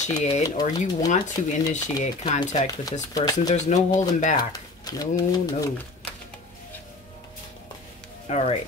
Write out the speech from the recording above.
Or you want to initiate contact with this person. There's no holding back. No, no. All right.